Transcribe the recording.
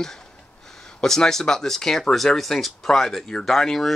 What's nice about this camper is everything's private. Your dining room.